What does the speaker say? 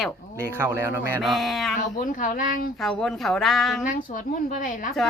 เลขเข้าแล้วเนาะแม่เนาะ แม่น เข้าบนเข้าล่าง เข้าบนเข้าล่าง นั่งสวดมนต์บ่ได้หลับ